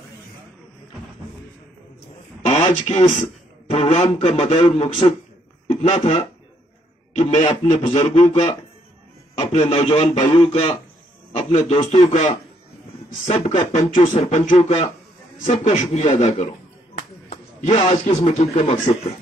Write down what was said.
आज की इस प्रोग्राम का मद्दा और मकसद इतना था कि मैं अपने बुजुर्गों का, अपने नौजवान भाइयों का, अपने दोस्तों का, सबका, पंचों सरपंचों का, सबका शुक्रिया अदा करूं। ये आज की इस मीटिंग का मकसद था।